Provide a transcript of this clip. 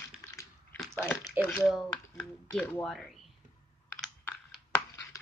Like, it will get watery.